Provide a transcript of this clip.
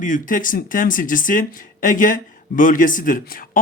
Büyük temsilcisi Ege bölgesidir.